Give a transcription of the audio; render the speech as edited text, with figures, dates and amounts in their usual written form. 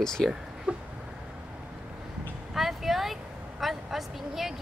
Is here. I feel like us being here.